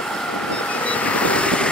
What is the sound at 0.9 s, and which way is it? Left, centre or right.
Vehicle, left.